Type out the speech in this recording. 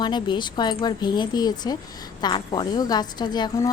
মানে বেশ কয়েকবার ভেঙে দিয়েছে, তারপরেও গাছটা যে এখনও।